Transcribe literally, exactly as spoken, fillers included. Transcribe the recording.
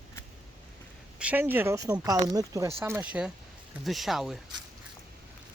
Wszędzie rosną palmy, które same się wysiały.